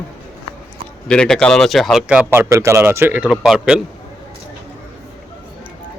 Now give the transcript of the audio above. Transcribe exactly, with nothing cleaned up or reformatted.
দেন একটা কালার আছে, হালকা পার্পেল কালার আছে, এটা হলো পার্পেল।